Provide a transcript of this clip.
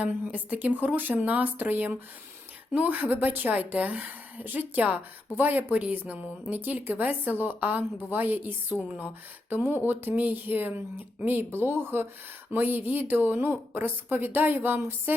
З таким хорошим настроєм. Ну, вибачайте, життя буває по-різному, не тільки весело, а буває і сумно. Тому от мій блог, мої відео, ну, розповідаю вам все.